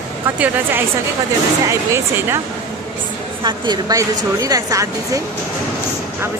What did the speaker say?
कतिवटा चाहिँ आइसक्यो, कतिवटा चाहिँ आइपुगेको छैन। साथीहरू बाहिर छोडिरहेको छ आधी चाहिँ। अब।